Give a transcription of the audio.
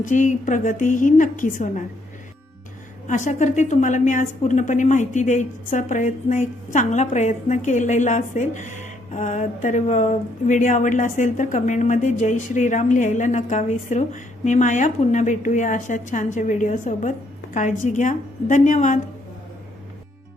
प्रगती ही नक्कीच होणार. आशा करते तुम्हाला मी आज पूर्णपणे माहिती द्यायचा प्रयत्न, एक चांगला प्रयत्न केलेला असेल. तर व्हिडिओ आवडला असेल तर कमेंटमध्ये जय श्रीराम लिहायला नका विसरू. मी माया, पुन्हा भेटूया अशा छानशा व्हिडिओसोबत. काळजी घ्या. धन्यवाद.